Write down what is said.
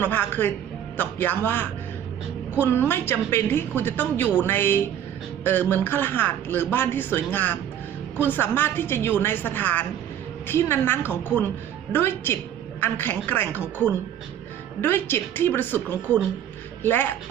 ภาเคยตอกย้ำว่า คุณไม่จำเป็นที่คุณจะต้องอยู่ใน เหมือนคฤหาสน์หรือบ้านที่สวยงาม คุณสามารถที่จะอยู่ในสถานที่นั้นๆของคุณด้วยจิตอันแข็งแกร่งของคุณ ด้วยจิตที่บริสุทธิ์ของคุณ และ